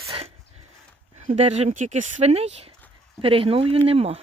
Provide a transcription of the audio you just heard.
Держимо тільки свиней, перегною нема.